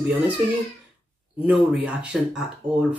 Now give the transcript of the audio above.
To be honest with you, no reaction at all.